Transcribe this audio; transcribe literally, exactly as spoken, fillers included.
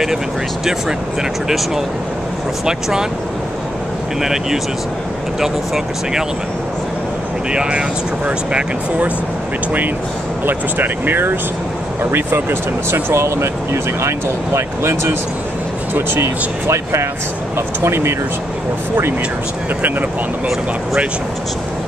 And very different than a traditional reflectron in that it uses a double focusing element where the ions traverse back and forth between electrostatic mirrors, are refocused in the central element using Einzel-like lenses to achieve flight paths of twenty meters or forty meters dependent upon the mode of operation.